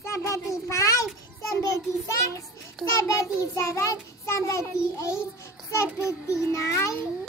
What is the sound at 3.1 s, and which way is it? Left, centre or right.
Child singing, left.